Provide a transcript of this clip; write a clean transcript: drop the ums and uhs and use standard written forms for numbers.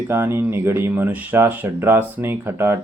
ठिकाणी निगडी मनुष्या षड्रासने खटा.